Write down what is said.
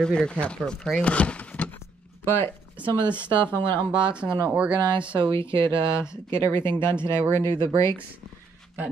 Distributor cap for a Prelude. But some of the stuff I'm going to unbox, I'm going to organize so we could get everything done today. We're going to do the brakes. Got